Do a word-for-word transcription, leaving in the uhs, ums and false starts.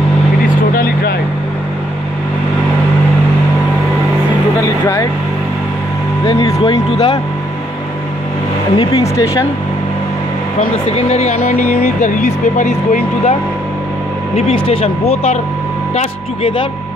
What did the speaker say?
It is totally dry. See, totally dry. Then it is going to the nipping station. From the secondary unwinding unit, the release paper is going to the nipping station. Both are touched together.